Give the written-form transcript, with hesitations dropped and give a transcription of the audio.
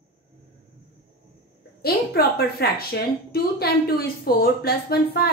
In proper fraction, 2 times 2 is 4 plus 1 5.